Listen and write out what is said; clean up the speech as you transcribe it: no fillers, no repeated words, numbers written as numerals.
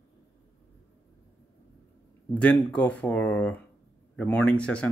Didn't go for the morning session.